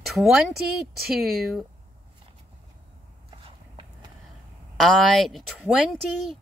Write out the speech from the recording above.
22 I 20.